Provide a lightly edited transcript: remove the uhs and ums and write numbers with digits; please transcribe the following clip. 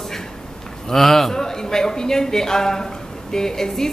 So in my opinion, they exist.